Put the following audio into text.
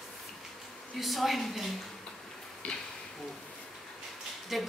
You saw him then. Who? The